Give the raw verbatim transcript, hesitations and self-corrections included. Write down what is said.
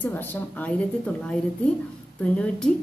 വർഷം ആയിരത്തി തൊള്ളായിരത്തി തൊണ്ണൂറ്റി.